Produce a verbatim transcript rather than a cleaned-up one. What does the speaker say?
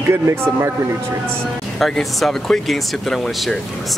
Good mix of micronutrients. All right, guys, so I have a quick gains tip that I want to share with you. So